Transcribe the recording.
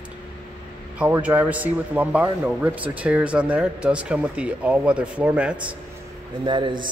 Power driver seat with lumbar, no rips or tears on there. It does come with the all-weather floor mats, and that is